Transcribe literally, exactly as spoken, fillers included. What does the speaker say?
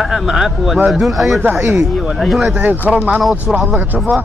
معاك ولا بدون اي تحقيق، بدون اي تحقيق. قرار معانا اهو، الصورة حضرتك هتشوفها.